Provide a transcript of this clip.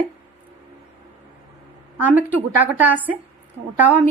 আম একটু গোটা গোটা আছে, ওটাও আমি।